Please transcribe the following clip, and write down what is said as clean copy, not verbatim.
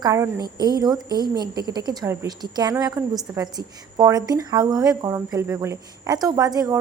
কারণ নেই, এই রোদ, এই মেঘ ডেকে ডেকে ঝড় বৃষ্টি কেন এখন বুঝতে পারছি। পরের দিন how how হয়ে গরম ফেলবে বলে। এত বাজে গরম।